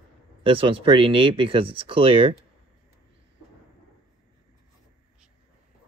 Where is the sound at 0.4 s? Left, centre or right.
Right.